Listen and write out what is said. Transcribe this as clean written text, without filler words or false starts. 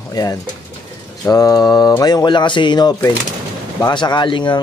Ayan. So, ngayon ko lang kasi inopen. Baka sakaling ang